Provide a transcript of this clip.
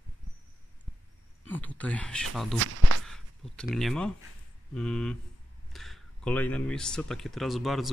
No tutaj śladu po tym nie ma. Kolejne miejsce, takie teraz bardzo